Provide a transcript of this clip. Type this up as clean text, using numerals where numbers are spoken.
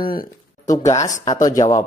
Tugas atau jawaban.